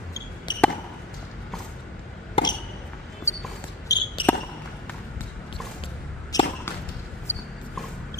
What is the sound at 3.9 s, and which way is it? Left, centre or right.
Basketball bounce, centre.